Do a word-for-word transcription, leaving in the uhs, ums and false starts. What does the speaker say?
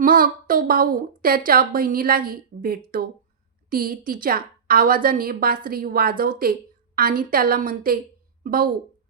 मग तो भाऊ त्याच्या बहिणीलाही भेटतो. ती तिच्या आवाजाने बासरी वाजवते आणि त्याला म्हणते, भाऊ.